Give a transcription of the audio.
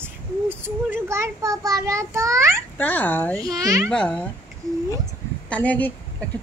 উসুর গল্প বলো তো। তাই শুনবা? তাহলে আগে একটা।